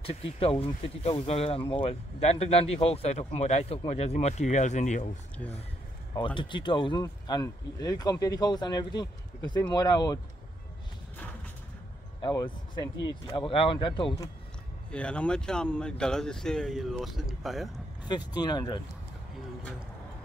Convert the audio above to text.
30,000, 30,000 and more. Than the house I talk about just the materials in the house. Yeah. About 30,000, and you compare the house and everything, you can say more than about, that was 70, 80, about 100,000. Yeah, and how much dollars you say you lost in the fire? 1,500. 1,500.